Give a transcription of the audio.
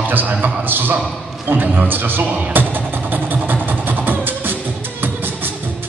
Ich das einfach alles zusammen. Und dann hört sich das so an.